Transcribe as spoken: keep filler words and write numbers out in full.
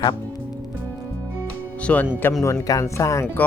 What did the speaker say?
ครับ ส่วนจำนวนการสร้างก็